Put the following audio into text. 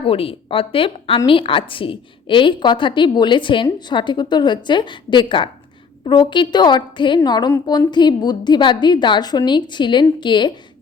করি, অতএব আমি আছি, এই কথাটি বলেছেন? সঠিক উত্তর হচ্ছে ডেকার্ত। প্রকৃত অর্থে নরমপন্থী বুদ্ধিবাদী দার্শনিক ছিলেন কে?